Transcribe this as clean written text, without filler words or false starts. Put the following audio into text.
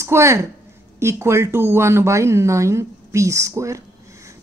Square equal to 1 by 9 p square.